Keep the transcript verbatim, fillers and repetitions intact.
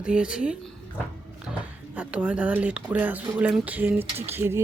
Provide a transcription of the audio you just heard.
দিয়েছি। আর তোমার দাদা লেট করে আসবে বলে আমি খেয়ে নিচ্ছি, খেয়ে দিয়ে।